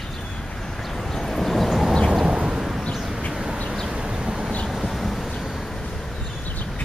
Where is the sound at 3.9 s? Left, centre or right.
Right.